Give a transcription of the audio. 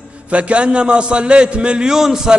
فكأنما صليت مليون صلاة.